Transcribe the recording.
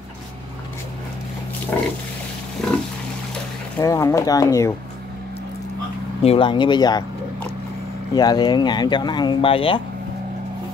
Thế không có cho ăn nhiều lần như bây giờ. Bây giờ thì ngày em cho nó ăn 3 giác.